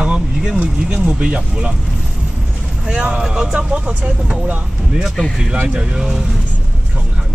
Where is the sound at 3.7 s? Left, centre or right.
Right.